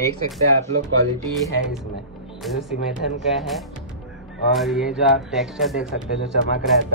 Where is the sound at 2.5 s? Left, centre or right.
Centre.